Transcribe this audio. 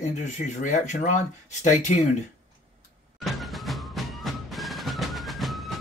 Industries reaction rod. Stay tuned.